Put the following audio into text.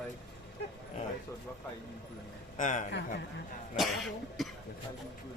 ไลฟ์สดว่าใครยิงปืน นะครับ ใครยิงปืน